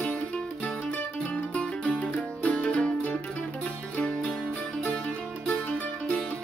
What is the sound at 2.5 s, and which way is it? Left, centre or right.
Music, left.